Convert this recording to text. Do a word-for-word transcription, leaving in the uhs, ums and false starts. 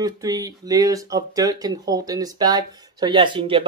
Three liters of dirt can hold in this bag. So yes, you can get.